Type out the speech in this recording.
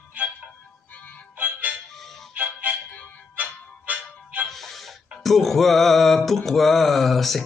Pourquoi, pourquoi c'est